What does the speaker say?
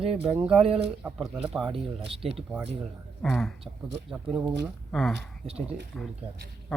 ബംഗാളികൾ അപ്പുറത്തല്ല, പാടികളുടെ estate പാടികളിലാണ്. ചപ്പിന് പോകുന്ന estate ജോലിക്കാരാണ്.